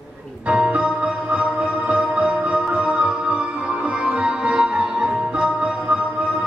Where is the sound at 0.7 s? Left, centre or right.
Right.